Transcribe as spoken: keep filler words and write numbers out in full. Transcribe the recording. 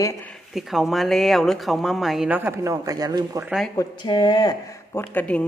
ที่เขามาแล้วหรือเขามาใหม่เนาะค่ะพี่น้องก็อย่าลืมกดไลค์กดแชร์กดกระดิ่ง